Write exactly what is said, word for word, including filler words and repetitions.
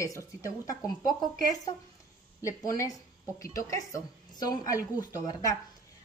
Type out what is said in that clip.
Queso. Si te gusta con poco queso, le pones poquito queso. Son al gusto, ¿verdad?